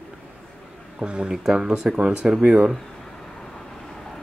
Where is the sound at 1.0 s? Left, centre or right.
Centre.